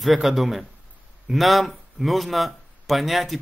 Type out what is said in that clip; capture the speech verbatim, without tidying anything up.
וכדומה. Нам нужно понять и